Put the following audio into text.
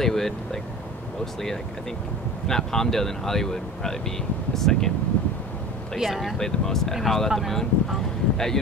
Hollywood, like mostly, like I think if not Palmdale, then Hollywood would probably be the second place that we played the most at. Howl at the Moon. At